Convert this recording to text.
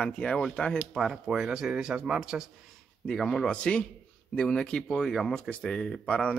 Cantidad de voltaje para poder hacer esas marchas, digámoslo así, de un equipo, digamos, que esté parado.